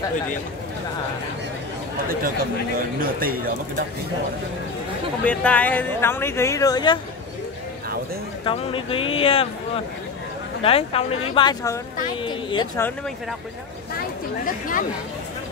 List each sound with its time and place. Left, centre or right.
3.0 s speech: right
5.2 s speech: centre
8.5 s speech: left
10.6 s speech: left; by 13.1 s centre
14.4 s speech: left